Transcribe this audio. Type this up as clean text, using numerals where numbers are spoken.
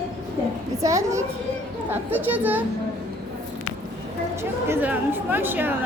Güzellik. Tatlı cadı. Çok güzelmiş maşallah.